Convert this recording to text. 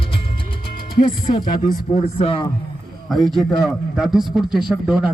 Yes, दादू sports आयोजित दादू sports चषक 2.